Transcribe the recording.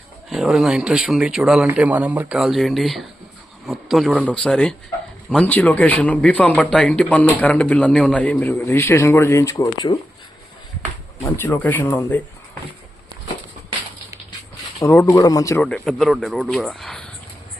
ఎవరైనా ఇంట్రెస్ట్ ఉండి చూడాలంటే మా నెంబర్కి కాల్ చేయండి. మొత్తం చూడండి ఒకసారి. మంచి location, B form పట్టా, ఇంటి పన్ను, కరెంటు బిల్లు అన్నీ ఉన్నాయి. మీరు రిజిస్ట్రేషన్ కూడా చేయించుకోవచ్చు. మంచి లొకేషన్లో ఉంది. రోడ్డు కూడా మంచి రోడ్డే, పెద్ద రోడ్డే రోడ్డు కూడా.